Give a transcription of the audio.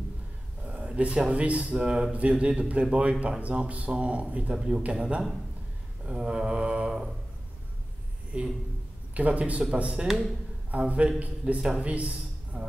Les services de VOD de Playboy, par exemple, sont établis au Canada. Et que va-t-il se passer avec les services?